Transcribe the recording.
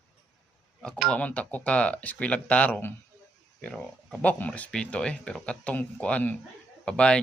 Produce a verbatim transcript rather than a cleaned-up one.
Ako wa man ta ko ka eskwelag tarong, pero kabaw ko morespeto eh, pero katong kuan babae.